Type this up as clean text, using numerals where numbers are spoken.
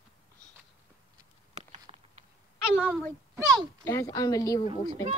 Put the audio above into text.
I'm almost big. It has unbelievable spin.